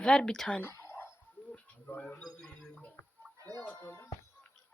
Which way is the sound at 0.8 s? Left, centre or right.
Left.